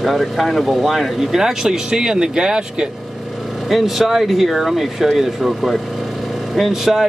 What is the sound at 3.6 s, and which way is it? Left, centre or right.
Speech, centre.